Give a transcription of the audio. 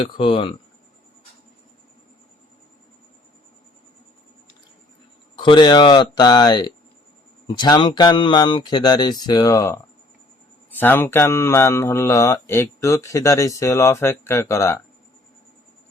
দেখুন। খুরেও তাই। ঝামকানমান খিদারিসেও। ঝামকানমান হলো একটু, খিদারিসেও অপেক্ষা করা।